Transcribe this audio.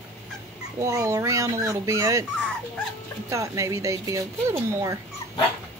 Wall around a little bit. I thought maybe they'd be a little more.